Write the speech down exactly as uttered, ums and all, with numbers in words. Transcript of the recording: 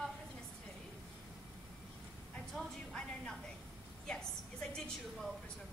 Prisoners too? I told you I know nothing. Yes, yes, I did shoot a royal prisoner.